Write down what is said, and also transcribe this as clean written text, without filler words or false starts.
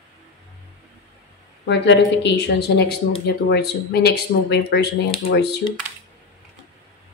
More clarification sa next move niya towards you. May next move ba yung person na yan towards you?